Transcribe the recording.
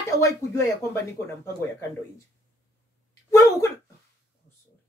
Hatawahi kujua ya kwamba niko na mpango ya kando nje. Wewe uko. Oh, sorry.